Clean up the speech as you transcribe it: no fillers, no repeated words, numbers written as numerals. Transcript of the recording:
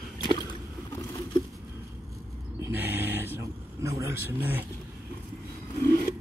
Nah, there's no else in there.